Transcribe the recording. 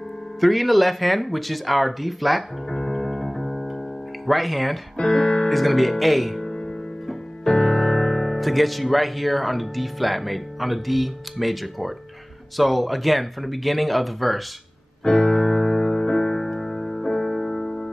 3 in the left hand, which is our D flat. Right hand is gonna be an A to get you right here on the D flat, on the D major chord. So again, from the beginning of the verse.